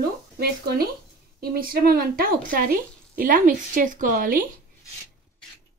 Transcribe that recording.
వేసుకొని ఈ మిశ్రమం అంతా ఒకసారి ఇలా మిక్స్ చేసుకోవాలి.